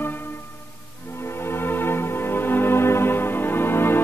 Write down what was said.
(no speech)